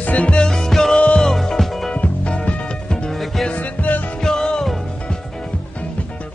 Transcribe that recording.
Kissing the skull. The kissing the skull.